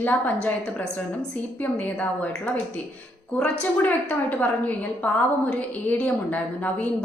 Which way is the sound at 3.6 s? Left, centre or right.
Left.